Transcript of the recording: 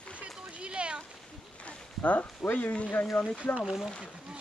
Toucher ton gilet, hein. Hein? Ouais, il y a eu un éclat à un moment.